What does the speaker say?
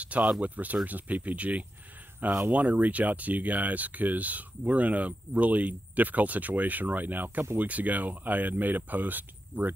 Todd with Resurgens PPG. I wanted to reach out to you guys because we're in a really difficult situation right now. A couple weeks ago, I had made a post